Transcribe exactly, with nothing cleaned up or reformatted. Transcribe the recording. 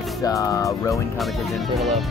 Uh, rowing competition. Say hello.